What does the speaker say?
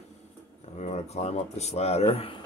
And we want to climb up this ladder.